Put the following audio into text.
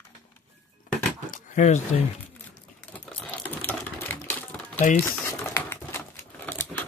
Here's the base.